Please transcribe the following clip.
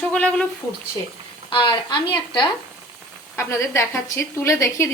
রসগোল্লাগুলো ফুটছে, আর আমি একটা আপনাদের দেখাচ্ছি, তুলে দেখিয়ে।